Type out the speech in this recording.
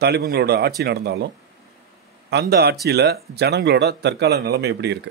தாலிபான்களோட ஆட்சி நடந்தாலும் அந்த ஆட்சியில் ஜனங்களோட தற்கால நிலைமை எப்படி இருக்குது?